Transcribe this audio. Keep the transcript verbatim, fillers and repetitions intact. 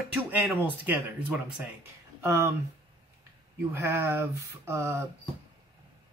Two animals together is what I'm saying. Um, you have uh,